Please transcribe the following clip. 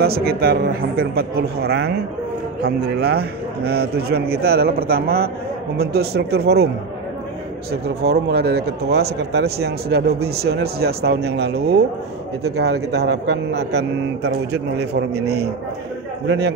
Sekitar hampir 40 orang. Alhamdulillah, tujuan kita adalah pertama membentuk struktur forum. Struktur forum mulai dari ketua, sekretaris yang sudah domisioner sejak setahun yang lalu, itu kita harapkan akan terwujud melalui forum ini. Kemudian yang